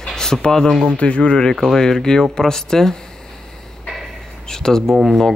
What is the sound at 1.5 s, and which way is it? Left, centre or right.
Speech, centre.